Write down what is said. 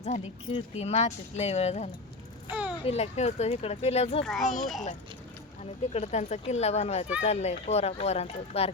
झाली खेळती मातीत, लय वेळ झाला. पिल्ला खेळतो इकडं, पिल्ला झोप खाऊन उठलाय आणि तिकडं त्यांचा किल्ला बनवायचा चाललंय पोरा पोरांचं बार.